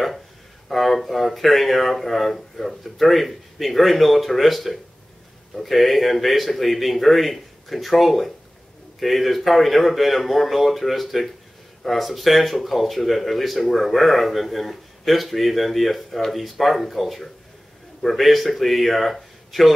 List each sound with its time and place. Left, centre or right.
0.7 s speech: centre